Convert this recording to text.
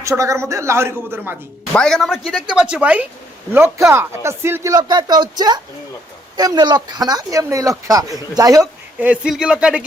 800 টাকার মধ্যে লাহোরি কবুতর মাদি। ভাই, এখানে আমরা কি দেখতে পাচ্ছি ভাই? লক্ষা, একটা সিল্কি লক্ষা, একটা হচ্ছে এমনি লক্ষা না, এমনি লক্ষা। যাই হোক, এই সিল্কি লক্ষাটা।